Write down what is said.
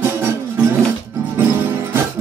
(no speech)